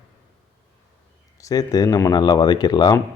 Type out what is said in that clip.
சேர்த்து நம்ம நல்லா வதக்கிடலாம்.